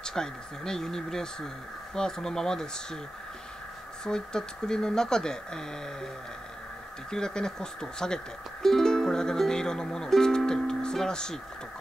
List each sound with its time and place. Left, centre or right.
0.0 s speech: centre
4.0 s speech: centre
7.1 s speech: centre
8.6 s music: centre